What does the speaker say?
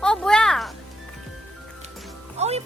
어, 뭐야?